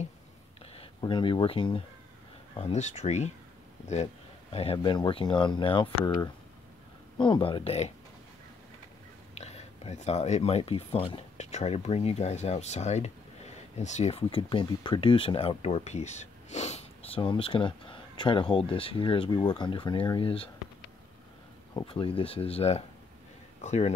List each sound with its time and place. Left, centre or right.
0.7 s speech: left
9.4 s speech: left
21.7 s speech: left